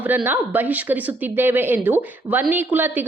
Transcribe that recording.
ಅವರನ್ನ ಬಹಿಷ್ಕರಿಸುತ್ತಿದ್ದೇವೆ ಎಂದು ವನ್ನಿಕುಲ.